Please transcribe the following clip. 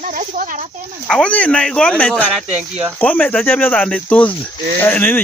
Ako sinai komeita chepyosani tos nini.